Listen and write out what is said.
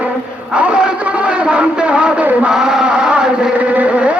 আবার তোমায় ঘামতে হবে মাঠে।